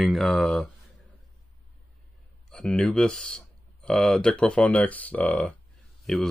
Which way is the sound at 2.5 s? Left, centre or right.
Centre.